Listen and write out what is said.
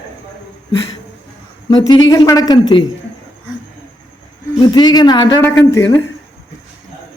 ಮತ್ತೆ ಈಗೇನು ಮಾಡಕ್ಕಂತಿ? ಮತ್ತೆ ಈಗೇನು ಆಟ ಆಡಕಂತೀನ?